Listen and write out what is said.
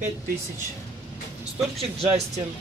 5000. Стульчик Джастин.